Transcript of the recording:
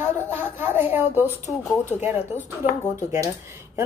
How the hell those two go together? Those two don't go together.